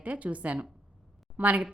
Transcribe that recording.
చూశాను. మనకి.